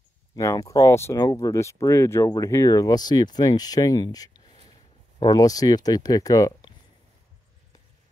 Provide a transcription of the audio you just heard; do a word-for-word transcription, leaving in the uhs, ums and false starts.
Now I'm crossing over this bridge over to here. Let's see if things change, or let's see if they pick up.